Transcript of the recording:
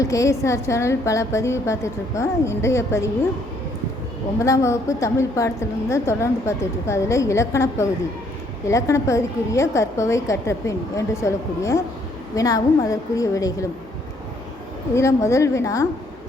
KSR channel பல பதிவு பார்த்துட்ருக்கோம். இன்றைய பதிவு 9ஆம் வகுப்பு தமிழ் பாடத்திலிருந்து தொடர்ந்து பார்த்துட்ருக்கோம். அதில் இலக்கணப் பகுதி, இலக்கணப் பகுதிக்குரிய கற்பவை கற்றபின் என்று சொல்லக்கூடிய வினாவும் அதற்குரிய விடைகளும். இதில் முதல் வினா,